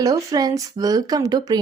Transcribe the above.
Hello friends, welcome to.